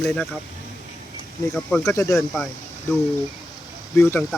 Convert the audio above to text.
เลยนะครับ นี่ครับคนก็จะเดินไปดู วิวต่างๆ